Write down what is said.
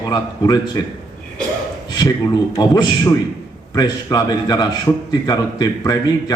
অপরাধ করেছেন, সেগুলো অবশ্যই প্রেস ক্লাবের যারা সত্যিকার অর্থে প্রেমিক।